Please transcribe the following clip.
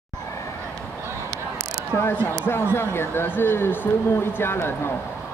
现在场上上演的是苏木一家人哦。